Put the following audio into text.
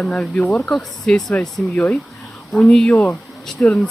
Она в Биорках с всей своей семьей. У нее 14